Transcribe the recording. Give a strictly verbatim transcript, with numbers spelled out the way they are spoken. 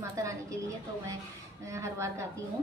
माता रानी के लिए, तो मैं हर बार गाती हूँ।